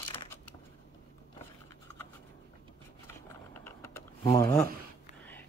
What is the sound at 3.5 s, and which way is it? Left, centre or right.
Vehicle, centre.